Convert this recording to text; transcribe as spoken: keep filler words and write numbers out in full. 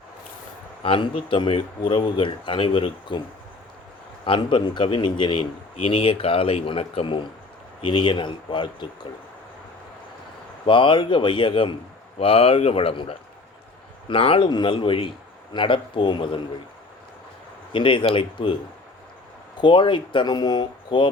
அன்பு தமிழ் உறவுகள் அனைவருக்கும் அன்பன் கவிநெஞ்சனின் இனிய காலை வணக்கமும் இனிய நல் வாழ்த்துக்களும். வாழ்க வையகம், வாழ்க வளமுடன். நாளும் நல்வழி, நடப்போம் அதன் வழி. இன்றைய தலைப்பு கோழைத்தனமோ கோப.